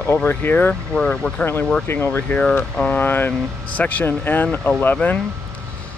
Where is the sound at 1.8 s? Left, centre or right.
Left.